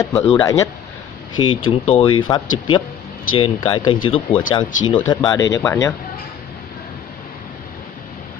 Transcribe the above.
Và ưu đãi nhất khi chúng tôi phát trực tiếp trên cái kênh YouTube của Trang Trí Nội Thất 3D nhé các bạn nhé.